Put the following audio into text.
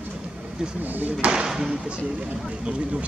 で、その俺が自分に試合で。